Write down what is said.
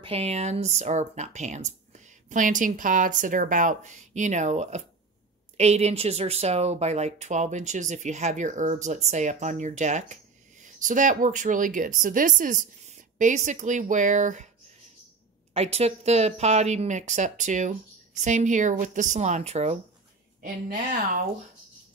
Pans, or not pans, planting pots that are about, you know, 8 inches or so by like 12 inches if you have your herbs, let's say, up on your deck. So that works really good. So this is basically where I took the potting mix up to. Same here with the cilantro. And now